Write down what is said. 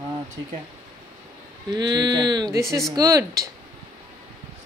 हाँ, ठीक है। This is good.